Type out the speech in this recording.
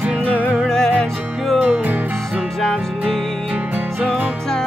You learn as you go. Sometimes you need, sometimes.